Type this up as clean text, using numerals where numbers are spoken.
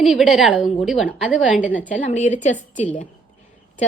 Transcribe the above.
ഇനി ഇവിടെ ഒരളവും കൂടി വേണം. അത് വേണ്ടെന്ന് വെച്ചാൽ നമ്മൾ ഈ ഒരു ചെസ്റ്റില്ലേ,